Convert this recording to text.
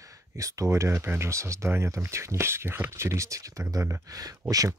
История, опять же, создание, там, технические характеристики и так далее. Очень.